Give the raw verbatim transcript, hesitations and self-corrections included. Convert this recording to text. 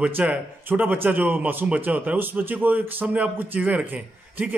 बच्चा है, छोटा बच्चा जो मासूम बच्चा होता है, उस बच्चे को एक सामने आप कुछ चीज़ें रखें, ठीक है।